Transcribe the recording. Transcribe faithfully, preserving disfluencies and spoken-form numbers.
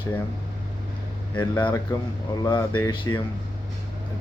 വിഷയം എല്ലാവർക്കും ഉള്ള ദേഷ്യം.